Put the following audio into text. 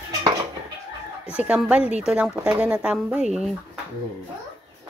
Si Kambal dito lang po talaga natambay eh. Oo.